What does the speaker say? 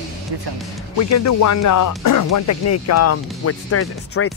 You tell me. We can do one technique with straight.